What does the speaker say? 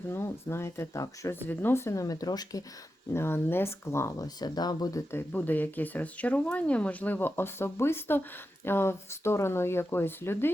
Ну, знаєте, так, щось з відносинами трошки не склалося. Да? Буде якесь розчарування, можливо, особисто в сторону якоїсь людини.